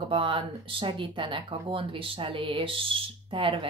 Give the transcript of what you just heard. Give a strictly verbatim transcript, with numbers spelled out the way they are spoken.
Segítenek a gondviselés terve.